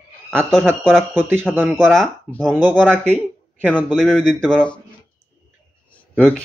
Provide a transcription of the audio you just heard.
আত্মসাৎ করা, ক্ষতি সাধন করা, ভঙ্গ করাকেই খেয়ানত বলে, এইভাবে দিতে পারো।